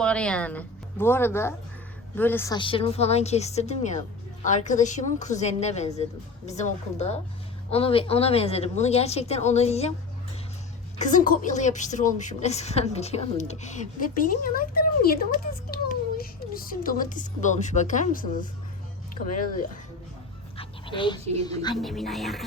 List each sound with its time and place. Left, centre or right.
0.0 s a child's voice: centre; by 9.9 s left
10.9 s a child's voice: left
20.6 s dog: centre
21.4 s speech: centre
21.8 s speech: centre